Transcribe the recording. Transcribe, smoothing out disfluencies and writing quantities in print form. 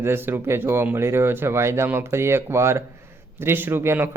10 રૂપિયા જોવા મળી રહ્યો છે. વાયદામાં ફરી એકવાર 30 રૂપિયાનો.